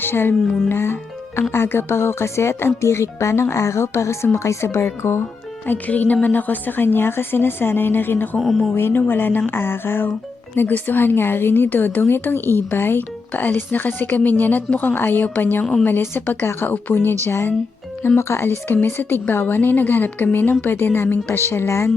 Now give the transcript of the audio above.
Muna. Ang aga pa raw kasi at ang tirik pa ng araw para sumakay sa barko. Agree naman ako sa kanya kasi nasanay na rin akong umuwi na wala ng araw. Nagustuhan nga rin ni Dodong itong e-bike. Paalis na kasi kami niyan at mukhang ayaw pa niyang umalis sa pagkakaupo niya dyan. Nang makaalis kami sa Tigbauan ay naghanap kami ng pwede naming pasyalan.